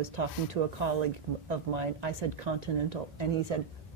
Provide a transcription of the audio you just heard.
Was talking to a colleague of mine. I said continental, and he said,